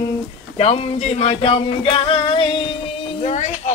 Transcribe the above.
Chồng gì mà chồng gái.